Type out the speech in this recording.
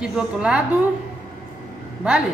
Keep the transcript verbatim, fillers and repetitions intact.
Aqui do outro lado, vale?